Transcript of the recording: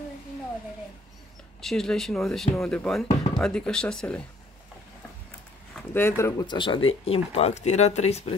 5 lei și 99 de bani, adică 6 lei. Dar e drăguț așa de impact. Era 13.